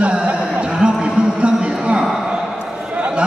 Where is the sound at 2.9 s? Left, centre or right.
Right.